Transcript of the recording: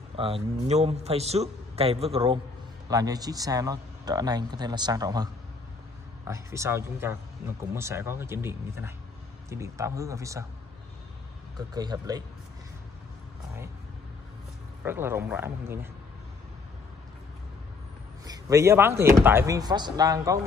Nhôm phay xước kèm với chrome làm cho chiếc xe nó trở nên có thể là sang trọng hơn. Đây, phía sau chúng ta cũng sẽ có cái chỉnh điện như thế này, chỉnh điện 8 hướng ở phía sau, cực kỳ hợp lý. Đấy, rất là rộng rãi mọi người nha. Về giá bán thì hiện tại VinFast đang có.